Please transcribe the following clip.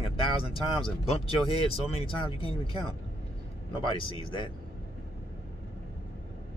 1,000 times and bumped your head so many times you can't even count. Nobody sees that.